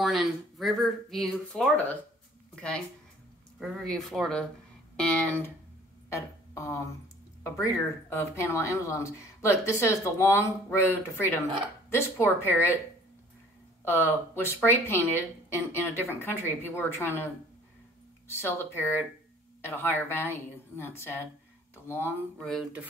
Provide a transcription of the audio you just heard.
Born in Riverview, Florida, okay? Riverview, Florida, and at a breeder of Panama Amazons. Look, this is the Long Road to Freedom. This poor parrot was spray painted in a different country. People were trying to sell the parrot at a higher value, and that's sad. The Long Road to